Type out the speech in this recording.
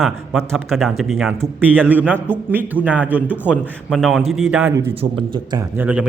วัดทับกระดานจะมีงานทุกปีอย่าลืมนะทุกมิถุนายนทุกคนมานอนที่นี่ได้ดูดิชมบรรยากาศเนี่ยเรายังไม่